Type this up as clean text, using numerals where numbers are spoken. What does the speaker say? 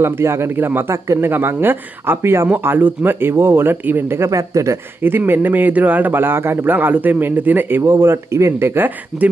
තියාගන්න කියලා මතක් කරන ගමන් අපි යමු අලුත්ම Evo Wallet event එක පැත්තට. ඉතින් මෙන්න මේ විදිහට ඔයාලට බලා ගන්න පුළුවන් අලුතෙන් මෙන්න තියෙන Evo Wallet event එක. ඉතින්.